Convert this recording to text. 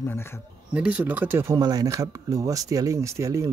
มานะครับ ในที่สุดเราก็เจอพวงมาลัยนะครับ หรือว่า steering.